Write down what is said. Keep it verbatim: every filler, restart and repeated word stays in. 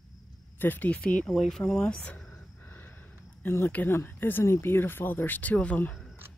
fifty feet away from us. And look at him. Isn't he beautiful? There's two of them.